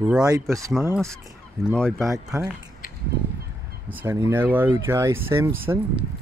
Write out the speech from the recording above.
Rapist mask in my backpack. Certainly no O.J. Simpson.